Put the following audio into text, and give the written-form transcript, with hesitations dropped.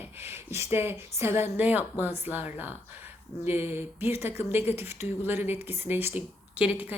işte seven ne yapmazlarla, bir takım negatif duyguların etkisine, işte genetik.